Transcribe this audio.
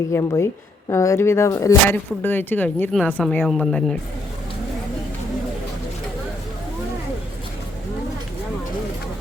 കഴിക്കാൻ പോയി. ഒരുവിധം എല്ലാവരും ഫുഡ് കഴിച്ച് കഴിഞ്ഞിരുന്നു ആ സമയമാകുമ്പം തന്നെ.